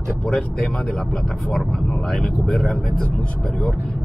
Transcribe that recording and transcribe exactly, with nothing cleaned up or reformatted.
Por el tema de la plataforma, ¿no? La M Q B realmente es muy superior.